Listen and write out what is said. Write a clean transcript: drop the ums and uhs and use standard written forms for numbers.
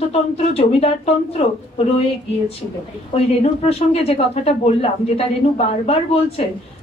তন্ত্র, জমিদারতন্ত্র রয়ে গিয়েছিল। ওই রেণুর প্রসঙ্গে যে কথাটা বললাম, যেটা রেণু বারবার বলছেন।